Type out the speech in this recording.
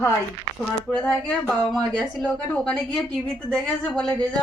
ভাই সোনারপুরে থাকে, বাবা মা গেছিলো ওখানে, ওখানে গিয়ে টিভিতে দেখেছে, বলে রেজাল্ট।